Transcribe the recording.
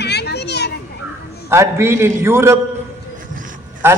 I'd been in Europe.